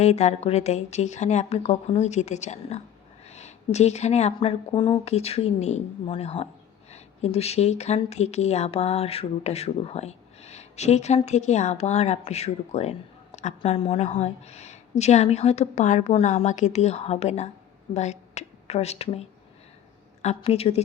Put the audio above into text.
দাঁড় করে দেয় যেখানে আপনি কখনোই যেতে চান না, যেখানে আপনার কোনো কিছুই নেই মনে হয়, কিন্তু সেইখান থেকেই আবার শুরুটা শুরু হয়, সেইখান থেকে আবার আপনি শুরু করেন। আপনার মনে হয় যে আমি হয়তো পারবো না, আমাকে দিয়ে হবে না, but trust me, আপনি যদি